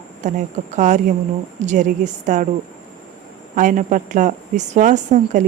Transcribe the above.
తన యొక్క కార్యమును జరిగిస్తాడు. ఆయన పట్ల విశ్వాసం కలిగి.